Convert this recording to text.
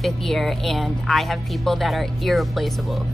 Fifth year, and I have people that are irreplaceable.